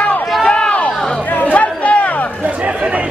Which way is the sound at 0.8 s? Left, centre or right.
Left.